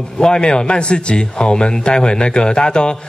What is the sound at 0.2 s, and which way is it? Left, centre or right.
A man's voice, left.